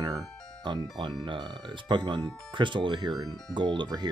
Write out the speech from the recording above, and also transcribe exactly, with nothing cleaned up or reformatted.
On, on uh, it's Pokemon Crystal over here and Gold over here.